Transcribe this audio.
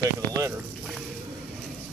Pick of the litter.